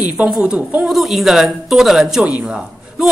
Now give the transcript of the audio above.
比丰富度，丰富度赢的人多的人就赢了。如果